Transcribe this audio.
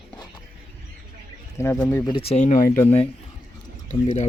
ஏன்னா தம்பி இப்படி செயின் வாங்கிட்டு வந்தேன் தம்பி.